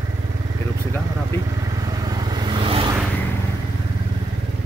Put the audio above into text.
Hirup segala rapi.